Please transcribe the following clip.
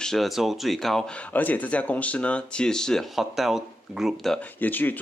12州最高。而且这家公司呢，其实是 Hotel Group 的，也去。